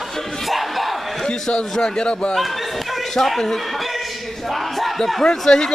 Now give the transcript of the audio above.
Q Sauce was trying to get up by chopping his. The Prince said he.